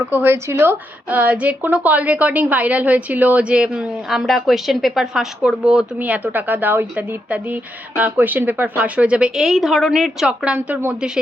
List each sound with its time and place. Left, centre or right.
0.0 s a woman's voice: right; by 5.8 s centre
6.0 s a woman's voice: right
9.3 s a woman's voice: centre